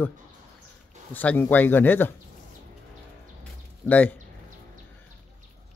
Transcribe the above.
Xanh quay gần hết rồi. Đây.